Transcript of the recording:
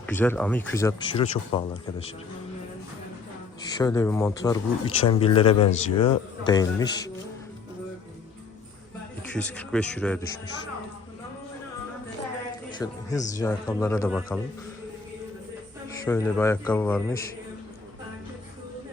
Güzel ama 260 euro çok pahalı arkadaşlar. Şöyle bir mont var. Bu 3M1'lere benziyor. Değilmiş. 245 euroya düşmüş. Şöyle hızlıca ayakkabılara da bakalım. Şöyle bir ayakkabı varmış.